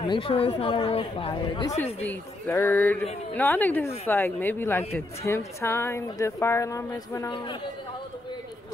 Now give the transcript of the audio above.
Make sure it's not a real fire. This is the third, no, I think this is like maybe like the 10th time the fire alarm has went on.